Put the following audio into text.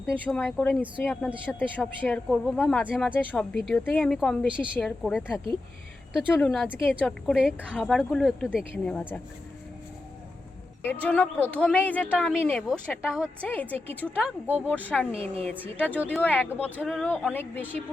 একদিন সময় করে নিশ্চয়ই আপনাদের সাথে সব শেয়ার করব, বা মাঝে মাঝে সব ভিডিওতেই আমি কম বেশি শেয়ার করে থাকি। তো চলুন আজকে চট করে খাবারগুলো একটু দেখে নেওয়া যাক। এর জন্য প্রথমেই যেটা আমি নেব সেটা হচ্ছে এই যে কিছুটা গোবর সার নিয়ে নিয়েছি। এটা যদিও এক বছরেরও অনেক বেশি।